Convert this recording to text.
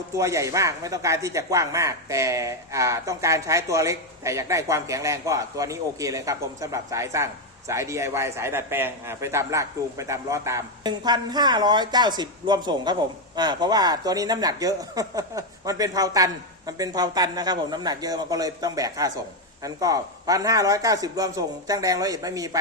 ตัวใหญ่มากไม่ต้องการที่จะกว้างมาก แต่ต้องการใช้ตัวเล็ก แต่อยากได้ความแข็งแรงก็ตัวนี้โอเคเลยครับผมสำหรับสายสร้างสาย DIY สายดัดแปลงไปทำลากจูงไปทำล้อตาม 1,590 รวมส่งครับผมเพราะว่าตัวนี้น้ำหนักเยอะ มันเป็นเพลาตัน มันเป็นเพลาตันนะครับผมน้ำหนักเยอะมันก็เลยต้องแบกค่าส่งนั้นก็1,590 รวมส่งช่างแดง101ไม่มีไป